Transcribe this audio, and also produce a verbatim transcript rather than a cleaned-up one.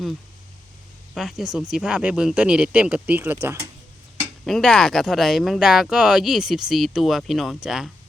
ไปจะสมสีผ้าไปเบิ่งตัวนี้ได้เต็มกระติกแล้วจ้ะ แมงดาก็เท่าใดแมงดาก็ยี่สิบสี่ตัวพี่น้องจ้ะ